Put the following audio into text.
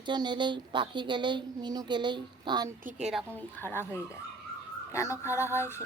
একজন এলেই, পাখি গেলেই, মিনু গেলেই কান ঠিক এরকমই খাড়া হয়ে যায়। কেন খাড়া হয়?